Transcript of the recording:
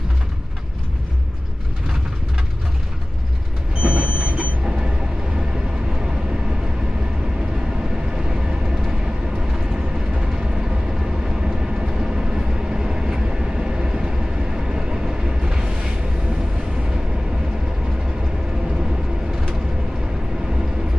(no speech)